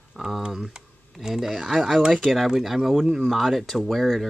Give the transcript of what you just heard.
And I like it. I wouldn't mod it to wear it or